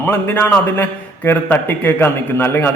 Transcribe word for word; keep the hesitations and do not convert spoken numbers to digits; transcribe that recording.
നമ്മൾ എന്തിനാണ് അതിനെ കയറി തട്ടിക്കേക്കാൻ നിൽക്കുന്നത്? അല്ലെങ്കിൽ?